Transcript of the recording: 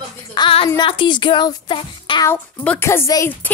I knock these girls fat out because they.